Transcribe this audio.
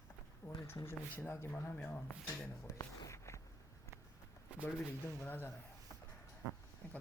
원의 중심을 지나기만 하면 어떻게 되는 거예요? 넓이를 2등분 하잖아요. 그러니까.